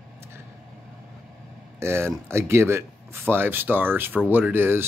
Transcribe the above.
And I give it 5 stars for what it is.